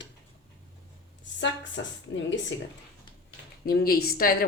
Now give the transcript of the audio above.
Success ನಿಮಗೆ ಸಿಗತ್ತೆ. ನಿಮಗೆ ಇಷ್ಟ ಇದ್ದರೆ.